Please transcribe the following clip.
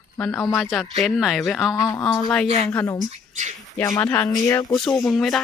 มันเอามาจากเต็นท์ไหนไปเอาเอาเอาไล่แย่งขนม อย่ามาทางนี้แล้วกูสู้มึงไม่ได้